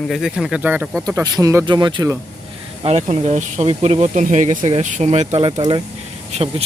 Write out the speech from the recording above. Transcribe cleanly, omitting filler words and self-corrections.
Guys, এখানকার জায়গাটা কতটা সৌন্দর্যময় ছিল, আর এখন গাইস সবই পরিবর্তন হয়ে গেছে গাইস, সময় তালে তালে সব কিছু।